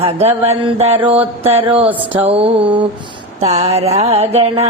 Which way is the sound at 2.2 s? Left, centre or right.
Right.